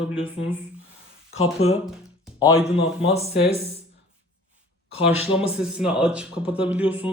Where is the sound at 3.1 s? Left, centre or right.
Left.